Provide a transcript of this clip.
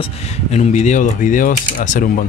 En un video, dos videos, hacer un bonsai.